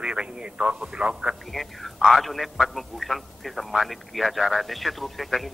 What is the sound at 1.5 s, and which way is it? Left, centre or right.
A man's voice, centre.